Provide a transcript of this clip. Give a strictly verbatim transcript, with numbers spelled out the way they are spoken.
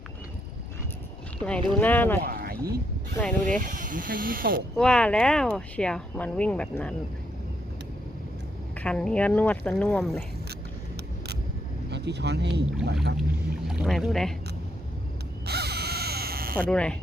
ไหนดูหน้าหน่อย ไหว ไหนดูดิ ไม่ใช่ยี่สก ว่าแล้วเชียวมันวิ่งแบบนั้น คันนี้ก็นวดซะน่วมเลย เอาที่ช้อนให้หน่อยครับ ไหนดูดิขอดูหน่อย